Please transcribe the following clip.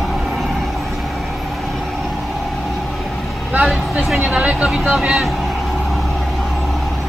Dalej jesteśmy niedaleko, widzowie.